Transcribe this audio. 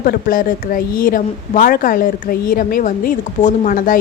பருப்பில் இருக்கிற ஈரம், வாழைக்காயில் இருக்கிற ஈரமே வந்து இதுக்கு போதுமானதாக.